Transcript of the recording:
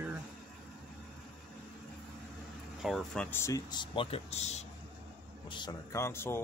Power front seats, buckets with center console.